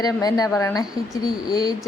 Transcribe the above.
എന്നാ പറയണേ, ഇച്ചിരി ഏജ്.